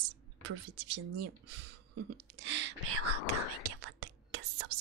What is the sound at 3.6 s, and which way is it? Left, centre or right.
Whispering, right.